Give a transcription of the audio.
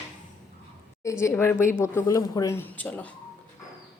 এই যে এবার এই বোতলগুলো ভরে নিই, চলো।